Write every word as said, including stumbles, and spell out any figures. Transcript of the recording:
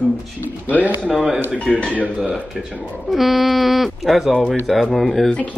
Gucci. Williams Sonoma is the Gucci of the kitchen world. Mm. As always, Adeline is